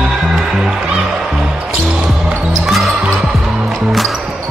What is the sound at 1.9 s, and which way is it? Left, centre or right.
Music, right.